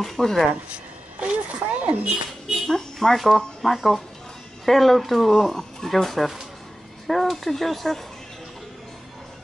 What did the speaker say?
Who's that? Oh, your friend. Huh? Marco, Marco. Say hello to Joseph. Say hello to Joseph.